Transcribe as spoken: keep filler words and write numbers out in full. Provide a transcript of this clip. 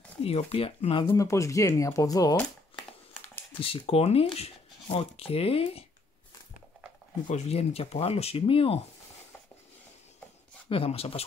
Η οποία να δούμε πώς βγαίνει από εδώ. Τη σηκώνεις. Οκ. Μήπως βγαίνει και από άλλο σημείο. Δεν θα μας απασχολήσει.